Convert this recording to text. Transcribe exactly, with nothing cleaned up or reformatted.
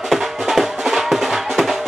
(no speech)